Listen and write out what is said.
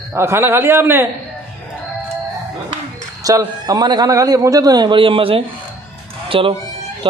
खाना खा लिया आपने? चल, अम्मा ने खाना खा लिया? पूछा तूने बड़ी अम्मा से? चलो।